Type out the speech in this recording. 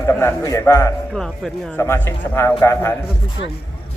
กำนันผู้ใหญ่บ้าน กล่าวเปิดงาน สมาชิกสภาองค์การบริหาร ท่านผู้ชม